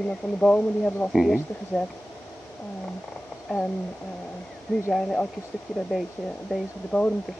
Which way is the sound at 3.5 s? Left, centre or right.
Centre.